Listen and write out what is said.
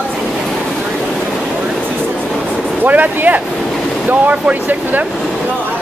What about the F? No R46 for them? No.